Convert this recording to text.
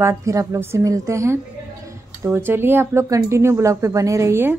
बाद फिर आप लोग से मिलते हैं। तो चलिए आप लोग कंटिन्यू ब्लॉग पे बने रहिए।